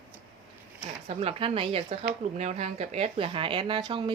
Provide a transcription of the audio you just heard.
สำหรับท่านไหนอยากจะเข้ากลุ่มแนวทางกับแอดเผื่อหาแอดหน้าช่องไม่